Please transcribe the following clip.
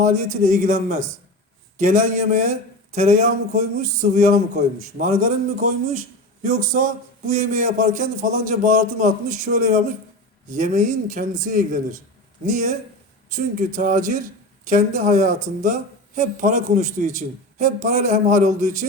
Maliyetiyle ilgilenmez. Gelen yemeğe tereyağı mı koymuş, sıvı yağ mı koymuş, margarin mi koymuş, yoksa bu yemeği yaparken falanca baharatı mı atmış, şöyle yapmış. Yemeğin kendisiyle ilgilenir. Niye? Çünkü tacir kendi hayatında hep para konuştuğu için, hep parayla hemhal olduğu için.